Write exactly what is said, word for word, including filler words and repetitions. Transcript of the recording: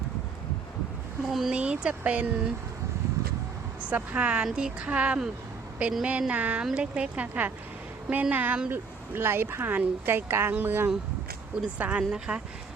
มุมนี้จะเป็น สะพานที่ข้ามเป็นแม่น้ำเล็กๆค่ะ แม่น้ำไหลผ่านใจกลางเมือง อุนซานนะคะ